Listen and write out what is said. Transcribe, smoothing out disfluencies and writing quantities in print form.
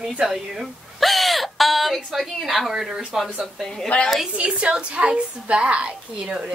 Me tell you. It takes fucking an hour to respond to something. But at least he still texts back, you know what I